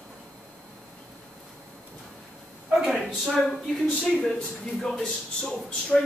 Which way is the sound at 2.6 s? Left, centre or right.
Centre.